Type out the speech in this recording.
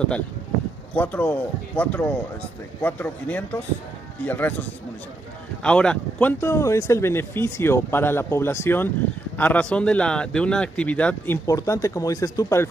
Estatal? 4,500 y el resto es municipal. Ahora, ¿cuánto es el beneficio para la población a razón de una actividad importante, como dices tú, para el